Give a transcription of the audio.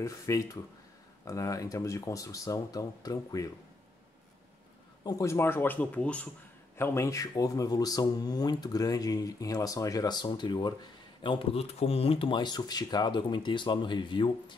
Perfeito, né, em termos de construção, então tranquilo. Bom, com o smartwatch no pulso, realmente houve uma evolução muito grande em relação à geração anterior. É um produto que ficou muito mais sofisticado, eu comentei isso lá no review.